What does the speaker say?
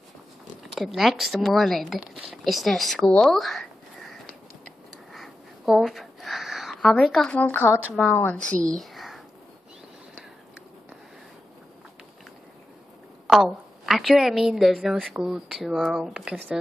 The next morning, is there school? Well, I'll make a phone call tomorrow and see. Oh, actually, I mean there's no school tomorrow because there's